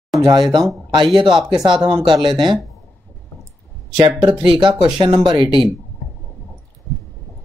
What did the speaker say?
समझा देता हूं। आइए तो आपके साथ हम कर लेते हैं चैप्टर 3 का क्वेश्चन नंबर 18।